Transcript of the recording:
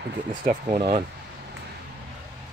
We're getting the stuff going on.